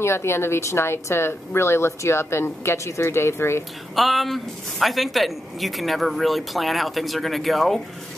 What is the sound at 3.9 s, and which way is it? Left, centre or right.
Speech, centre.